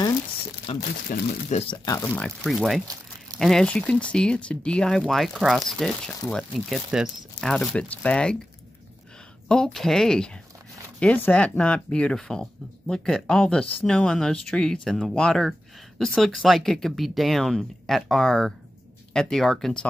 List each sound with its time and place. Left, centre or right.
0.7 s speech: left
1.9 s speech: centre
9.5 s speech: centre